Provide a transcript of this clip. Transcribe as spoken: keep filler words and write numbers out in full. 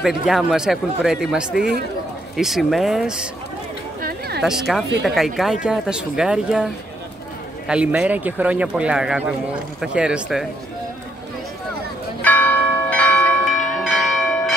Παιδιά μας έχουν προετοιμαστεί, οι σημαίες, τα σκάφη, τα καϊκάκια, τα σφουγγάρια. Καλημέρα και χρόνια πολλά, αγάπη μου. Τα χαίρεστε.